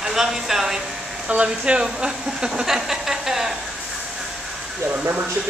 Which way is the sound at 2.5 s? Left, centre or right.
Centre.